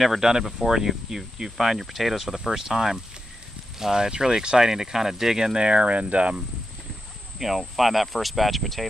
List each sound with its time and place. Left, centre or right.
0.0 s speech: centre; by 6.4 s right
7.3 s speech: centre